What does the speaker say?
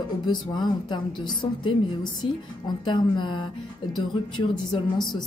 Aux besoins en termes de santé, mais aussi en termes de rupture d'isolement social.